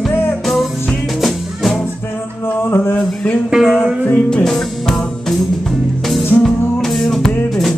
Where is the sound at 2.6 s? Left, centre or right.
Left.